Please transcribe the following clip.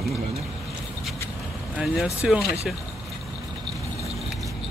없는 거 아니야? 아니요, 수영하셔.